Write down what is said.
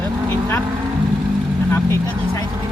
ปิดครับ นะครับปิดก็คือใช้สวิตช์